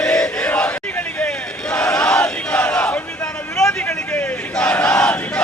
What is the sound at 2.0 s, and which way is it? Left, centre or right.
Battle cry, centre.